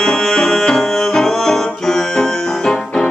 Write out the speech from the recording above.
Never play.